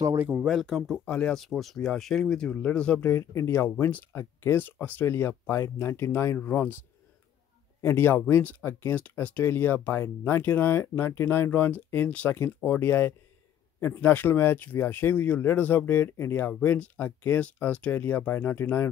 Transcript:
Assalamu alaikum. Welcome to Alyas Sports. We are sharing with you latest update. India wins against Australia by 99 runs. India wins against Australia by 99 runs in second ODI international match. We are sharing with you latest update. India wins against Australia by 99.